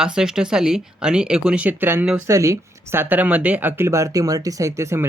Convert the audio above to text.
65 साली आणि 1993 साली साताऱ्यामध्ये अखिल भारतीय मराठी साहित्य संमेलन.